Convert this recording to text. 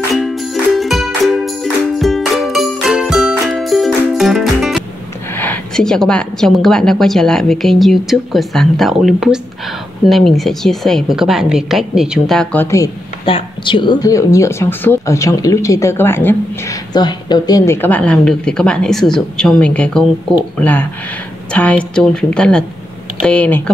Xin chào các bạn, chào mừng các bạn đã quay trở lại với kênh YouTube của Sáng Tạo Olympus. Hôm nay mình sẽ chia sẻ với các bạn về cách để chúng ta có thể tạo chữ liệu nhựa trong suốt ở trong Illustrator các bạn nhé. Rồi, đầu tiên để các bạn làm được thì các bạn hãy sử dụng cho mình cái công cụ là Type Tool, phím tắt là T này. Các